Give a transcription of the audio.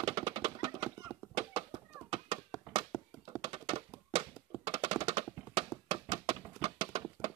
(no speech)